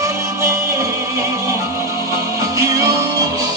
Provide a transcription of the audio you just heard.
Anything you.